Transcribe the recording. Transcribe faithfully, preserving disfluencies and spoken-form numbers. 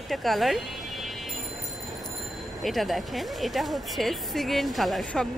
একটা কালার, এটা দেখেন, এটা হচ্ছে sea green colour. সব।